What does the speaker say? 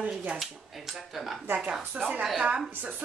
Irrigation. Exactement. D'accord. Ça, c'est la table. Ça,